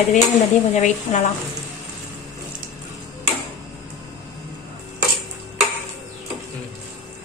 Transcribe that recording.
இது வேகும் தண்ணியும் கொஞ்சம் வெயிட் பண்ணலாம்.